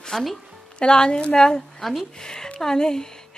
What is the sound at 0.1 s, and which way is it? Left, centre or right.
Speech, centre.